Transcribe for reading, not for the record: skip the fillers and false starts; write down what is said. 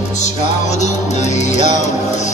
Schouder naar jou.